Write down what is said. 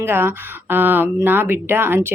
నా బిడ్డ అని.